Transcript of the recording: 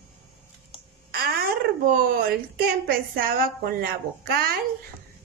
Árbol, que empezaba con la vocal.